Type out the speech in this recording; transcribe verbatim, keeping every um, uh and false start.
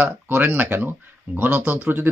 করেন না কেন, গণতন্ত্র যদি